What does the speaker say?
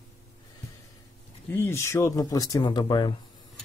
И еще одну пластину добавим.